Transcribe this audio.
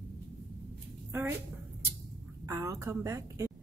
All right, I'll come back.